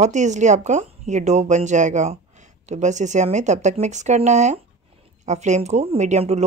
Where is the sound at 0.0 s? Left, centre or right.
Right.